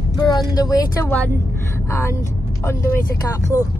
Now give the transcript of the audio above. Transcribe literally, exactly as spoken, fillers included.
We're on the way to one and on the way to Cappielow.